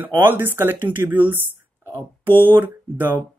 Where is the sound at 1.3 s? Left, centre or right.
Right.